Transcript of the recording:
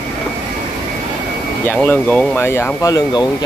Dặn lương ruộng mà giờ không có lương ruộng.